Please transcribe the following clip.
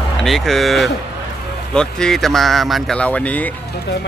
อันนี้คือ รถที่จะมามันกับเราวันนี้